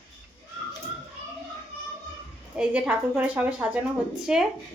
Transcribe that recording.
এই যে ঠাকুর ঘরে সবে সাজানো হচ্ছে।